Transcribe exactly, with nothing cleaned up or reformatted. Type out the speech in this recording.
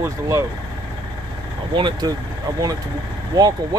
Towards the load. I want it to, I want it to walk away.